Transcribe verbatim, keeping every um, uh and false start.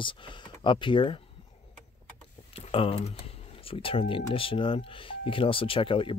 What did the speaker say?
Up here. Um, if we turn the ignition on, you can also check out your